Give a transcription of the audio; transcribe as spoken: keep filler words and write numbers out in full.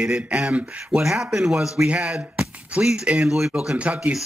And what happened was we had police in Louisville, Kentucky.